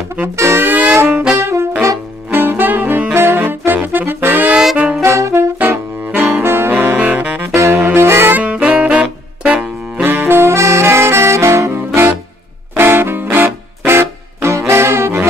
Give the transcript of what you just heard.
(no speech)